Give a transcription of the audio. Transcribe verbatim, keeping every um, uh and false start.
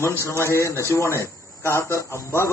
नमन शर्मा हे नशीबवान आहेत का तर अंबा.